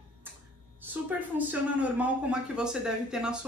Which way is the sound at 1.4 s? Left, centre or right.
Centre.